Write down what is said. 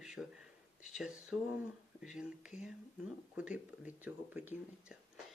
Що з часом жінки, ну, куди від цього подінеться.